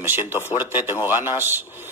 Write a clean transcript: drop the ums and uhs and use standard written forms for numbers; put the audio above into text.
Me siento fuerte, tengo ganas.